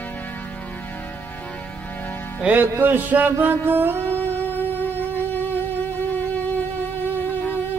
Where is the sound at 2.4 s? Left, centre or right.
Right.